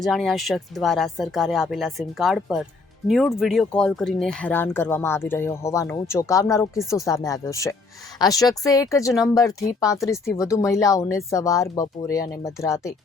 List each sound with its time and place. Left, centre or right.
0.0 s speech: centre